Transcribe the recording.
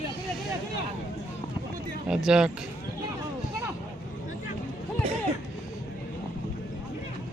যাক।